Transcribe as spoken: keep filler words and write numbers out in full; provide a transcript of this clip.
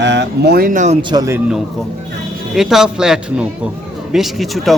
ময়না অঞ্চলের নৌকো, এটাও ফ্ল্যাট নৌকো, বেশ কিছুটা।